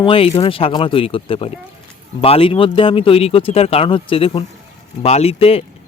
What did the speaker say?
সময় এই ধরনের শাক আমরা তৈরি করতে পারি। বালির মধ্যে আমি তৈরি করছি, তার কারণ হচ্ছে দেখুন, বালিতে